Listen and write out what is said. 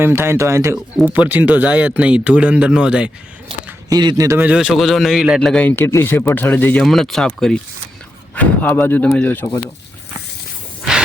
એમ થાય ને તો અહીંથી ઉપરથી તો જાય જ નહીં, ધૂળ અંદર ન જાય. એ રીતની તમે જોઈ શકો છો, નવી લાઇટ લગાવીને કેટલી સેપટ સડી જઈ છે, હમણાં જ સાફ કરી. આ બાજુ તમે જોઈ શકો છો.